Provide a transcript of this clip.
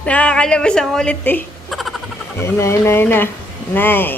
Nakakalabas ang ulit eh. Ayan na, ayan na, ayan na. Nice.